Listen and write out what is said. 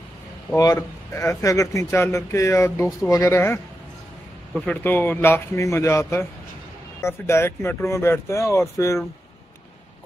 और ऐसे अगर 3-4 लड़के या दोस्त वगैरह हैं तो फिर तो लास्ट में ही मज़ा आता है। काफ़ी डायरेक्ट मेट्रो में बैठते हैं और फिर।